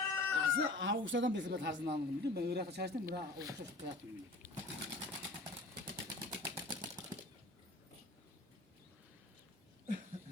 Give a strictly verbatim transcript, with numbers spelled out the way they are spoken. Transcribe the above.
Aslı aha o kuşlardan mesela tarzını anladım biliyor musun? Ben Irak'ta çalıştım, Irak'a o kuşlar çok bıraktım.